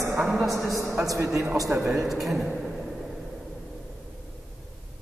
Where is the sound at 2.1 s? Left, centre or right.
Centre.